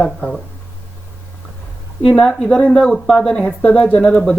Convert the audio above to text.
ಆಗ್ತಾವ. ಇನ್ನು ಇದರಿಂದ ಉತ್ಪಾದನೆ ಹೆಚ್ಚತದ, ಜನರ.